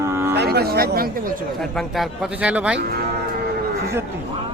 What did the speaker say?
একবার 60 ভাঙতে বলছি ভাই। 60 ভাঙতে। আর কত চাইলো ভাই? 66।